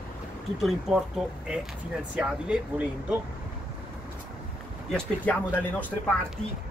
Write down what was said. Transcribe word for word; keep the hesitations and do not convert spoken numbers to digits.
Tutto l'importo è finanziabile, volendo. Vi aspettiamo dalle nostre parti.